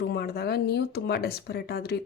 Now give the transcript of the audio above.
ಮಾಡಿದಾಗ ನೀವು ತುಂಬ ಡೆಸ್ಪರೇಟ್ ಆದ್ರಿ.